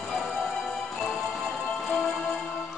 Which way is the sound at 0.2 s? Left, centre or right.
Centre.